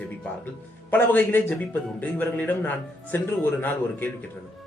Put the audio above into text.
ஜெபிப்பார்கள். பல வகைகளே ஜெபிப்பது உண்டு. இவர்களிடம் நான் சென்று ஒரு நாள் ஒரு கேள்வி கேட்டிருந்தேன்.